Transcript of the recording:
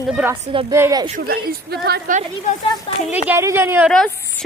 Şimdi burası da böyle, şurada üst bir park var. Şimdi geri dönüyoruz.